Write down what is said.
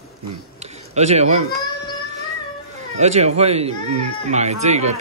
而且会买这个。